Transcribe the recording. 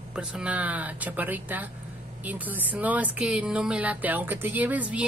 Persona chaparrita, y entonces dices, no, es que no me late, aunque te lleves bien.